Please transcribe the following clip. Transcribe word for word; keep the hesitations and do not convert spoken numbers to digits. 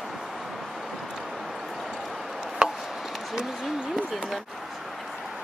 Zoom, zoom, zoom, zoom them.